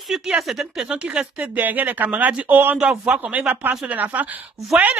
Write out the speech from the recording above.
Sûr qu'il y a certaines personnes qui restent derrière les caméras, disent, oh, on doit voir comment il va prendre soin de l'enfant. Voyez.